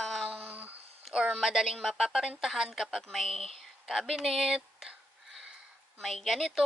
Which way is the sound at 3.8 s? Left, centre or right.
Centre.